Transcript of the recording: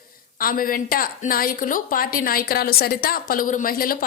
ఆమె వెంట నాయకులు, పార్టీ నాయకురాలు సరిత, పలువురు మహిళలు.